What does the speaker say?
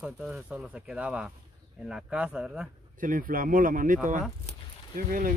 Entonces solo se quedaba en la casa, ¿verdad? Se le inflamó la manito, ¿va? Sí,